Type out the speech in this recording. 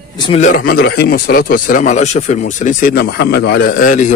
بسم الله الرحمن الرحيم، والصلاة والسلام على أشرف المرسلين سيدنا محمد وعلى آله.